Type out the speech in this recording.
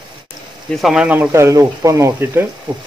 ഈ സമയം നമുക്ക് അതിൽ ഉപ്പ് നോക്കിയിട്ട് ഉപ്പ്.